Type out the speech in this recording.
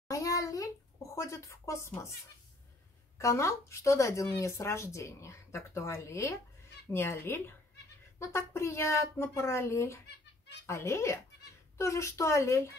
Моя аллель уходит в космос. Канал, что даден мне с рождения. Так то аллея, не аллель, но так приятно параллель. Аллея тоже что аллель.